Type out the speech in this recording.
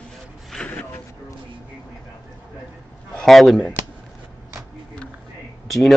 Hollyman. Geno.